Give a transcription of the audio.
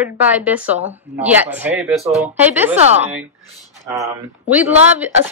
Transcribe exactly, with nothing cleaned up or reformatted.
By Bissell yet. No, But hey, Bissell. Hey, Bissell. Um, we so love a